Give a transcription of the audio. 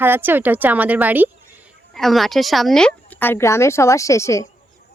যাচ্ছে ওইটা হচ্ছে আমাদের বাড়ি, মাঠের সামনে আর গ্রামের সবার শেষে।